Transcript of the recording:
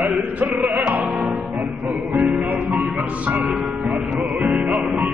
Crea la ruina universal, la ruina.